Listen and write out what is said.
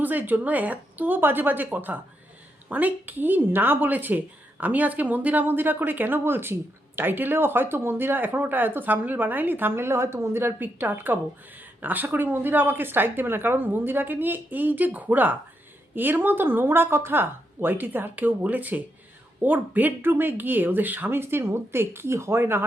ভিউজের জন্য এত বাজে বাজে কথা, মানে কি না বলেছে। আমি আজকে মন্দিরা মন্দিরা করে কেন বলছি, টাইটেলেও হয়তো মন্দিরা, এখন ওটা এত থাম্বনেল বানায়নি, থাম্বনেলে হয়তো মন্দিরার পিকটা আটকাবো। আশা করি মন্দিরা আমাকে স্ট্রাইক দেবে না, কারণ মন্দিরাকে নিয়ে এই যে ঘোড়া, এর মতো নোংরা কথা ওয়াইটিতে আর কেউ বলেছে? ওর বেডরুমে গিয়ে ওদের স্বামী স্ত্রীর মধ্যে কি হয় না হয়।